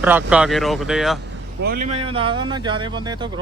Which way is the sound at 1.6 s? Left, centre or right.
Right.